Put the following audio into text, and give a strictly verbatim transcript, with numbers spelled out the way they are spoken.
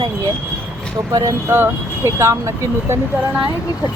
नाही आहे तोपर्यंत हे काम नक्की नूतनीकरण आहे की.